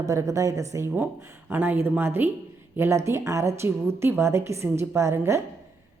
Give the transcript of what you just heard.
பிறகு தான் இதை செய்வோம். ஆனால் இது மாதிரி எல்லாத்தையும் அரைச்சி ஊற்றி வதக்கி செஞ்சு பாருங்கள்.